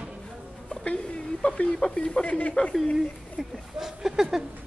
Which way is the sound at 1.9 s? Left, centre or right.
Centre.